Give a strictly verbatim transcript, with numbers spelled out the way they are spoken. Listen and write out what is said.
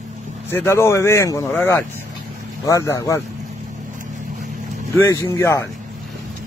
Se da dove vengono, ragazzi. Guarda, guarda. Due cinghiali.